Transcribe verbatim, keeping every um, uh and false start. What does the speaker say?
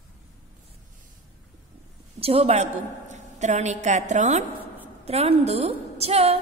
જો બાળકો, ત્રણ એકા ત્રણ, ત્રણ દુ છ.